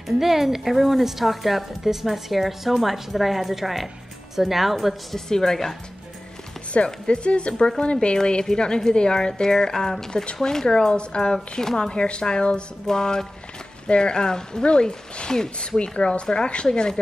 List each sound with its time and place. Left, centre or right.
0.2 s a woman's voice: centre
5.1 s a woman's voice: centre
6.7 s a woman's voice: left; by 11.9 s centre
11.9 s a woman's voice: left